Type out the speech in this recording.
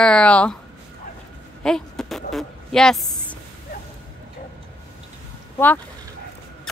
Girl. Hey. Yes. Walk.